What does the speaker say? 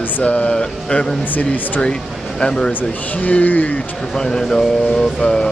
Urban City Street. Amber is a huge proponent of